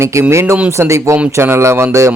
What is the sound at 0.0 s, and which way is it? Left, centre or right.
Speech, right.